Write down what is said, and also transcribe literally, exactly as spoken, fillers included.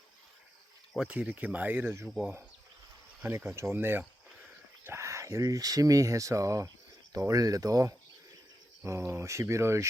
꽃이 이렇게 많이 일어주고 하니까 좋네요. 자, 열심히 해서 또 올해도 어, 십일월.